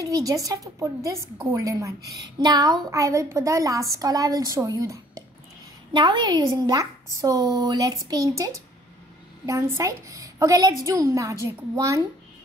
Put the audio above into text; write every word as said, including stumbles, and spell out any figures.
We just have to put this golden one. Now I will put the last color. I will show you that. Now we are using black, so let's paint it downside. Okay, let's do magic. One.